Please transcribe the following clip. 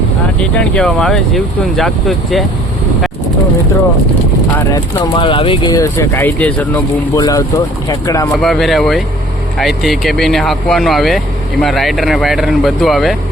આ ટીટણ કહેવામાં આવે, જીવતું ને જાગતું જ છે. તો મિત્રો, આ રેતનો માલ આવી ગયો છે કાયદેસરનો, બૂમ બોલાવતો ઠેકડામાં ભર્યા હોય. અહીંથી કેબીને હાંકવાનું આવે, એમાં રાઇડર ને વાઇડર ને બધું આવે.